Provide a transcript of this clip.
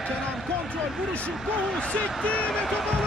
Kenan kontrol vuruşu, Kohu sekti ve top.